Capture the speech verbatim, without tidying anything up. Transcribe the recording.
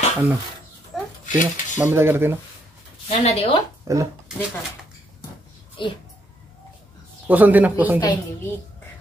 అన్నం తిను, మమ్మీ దగ్గర తిను. నాన్నది ఓ వెళ్ళు. దేకా. కూర్చొని తిను, కూర్చొని తిను. వీక్ అయింది, వీక్.